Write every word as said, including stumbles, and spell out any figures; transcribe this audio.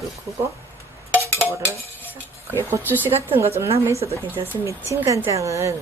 불 끄고 이거를 싹, 고추씨 같은 거 좀 남아 있어도 괜찮습니다. 진간장은.